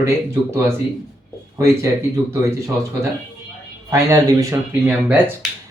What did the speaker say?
যুক্ত আছি, হয়েছে আর কি, যুক্ত হয়েছে, সহজ কথা। Final revision premium batch.